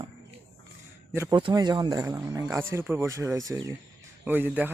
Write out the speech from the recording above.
যেটা প্রথমেই যখন দেখালাম, মানে গাছের উপর বসে রয়েছে, ওই যে দেখা।